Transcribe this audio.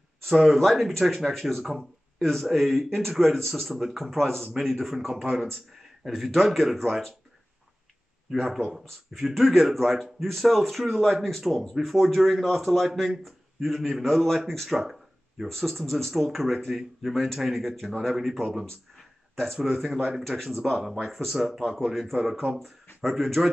So lightning protection actually is a integrated system that comprises many different components. And if you don't get it right, you have problems. If you do get it right, you sail through the lightning storms. Before, during, and after lightning, you didn't even know the lightning struck. Your system's installed correctly, you're maintaining it, you're not having any problems. That's what Earthing and Lightning Protection is about. I'm Mike Visser, powerqualityinfo.com. Hope you enjoyed.